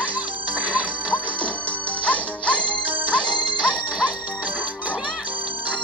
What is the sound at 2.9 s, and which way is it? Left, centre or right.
Music, right.